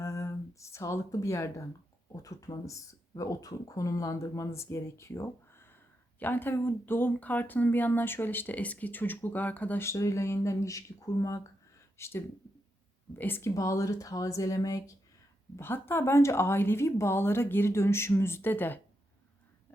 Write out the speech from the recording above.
Sağlıklı bir yerden oturtmanız ve konumlandırmanız gerekiyor. Yani tabii bu doğum kartının bir yandan şöyle işte eski çocukluk arkadaşlarıyla yeniden ilişki kurmak, işte eski bağları tazelemek, hatta bence ailevi bağlara geri dönüşümüzde de.